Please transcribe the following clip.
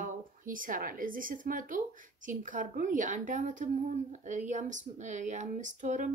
ይሰራል። እዚህ ስትመጡ ሲም ካርዱን የ1 አመትም ሆን የ5 ወርም።